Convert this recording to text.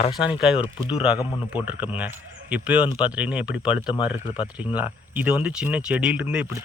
அரசாணிக்காய் ஒரு புது ரகம் ஒன்று போட்டிருக்கோமுங்க. இப்போயே வந்து பார்த்துட்டிங்கன்னா எப்படி பழுத்த மாதிரி இருக்குது பார்த்துட்டிங்களா? இது வந்து சின்ன செடியிலிருந்தே இப்படி.